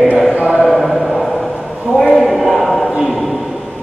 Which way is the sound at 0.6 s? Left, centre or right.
Centre.